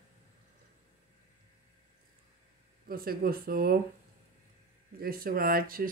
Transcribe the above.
Se você gostou, deixe seu like, se